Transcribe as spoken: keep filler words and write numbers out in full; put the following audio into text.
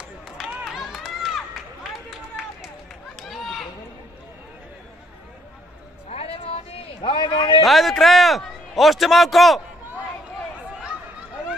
Дай до края! Още малко!